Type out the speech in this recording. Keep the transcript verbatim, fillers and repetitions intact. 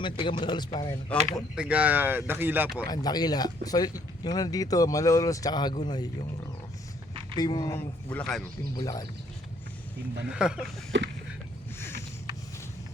Tiga Malolos pa rin. Opo, tiga Dakila po. Ang dakila. So, yung nandito, Malolos tsaka Hagonoy, yung Team Bulacan. Team Bulacan. Team Bano.